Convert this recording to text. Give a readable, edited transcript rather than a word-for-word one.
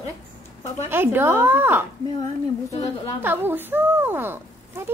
Eh, dak. Tak busuk. Tadi.